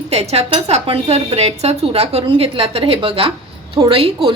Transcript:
त्याच्यातच आपण जर ब्रेडचा चुरा करून घेतला तर हे बघा थोडंही.